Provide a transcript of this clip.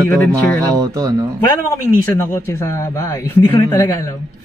Hindi ko din sure alam. Auto, no? Wala naman kaming Nissan na kotse sa bahay. Hindi ko rin talaga alam.